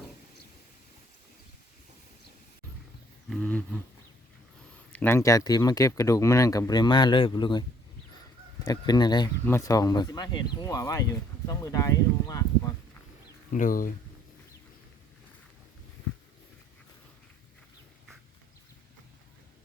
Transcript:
หลังจากที่มาเก็บกระดูกมื้อนั้นก็บ่ได้มาเลยบ่ลุงเอ้ย จักเป็นจั่งใด มาส่องเบิ่ง สิมาเฮ็ดฮั้วไว้อยู่ ต้องมื้อใดว่างๆ ก่อน โดย